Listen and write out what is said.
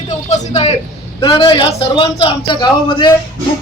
इथे उपस्थित आहेत. तर या सर्वांचं आमच्या गावामध्ये खूप.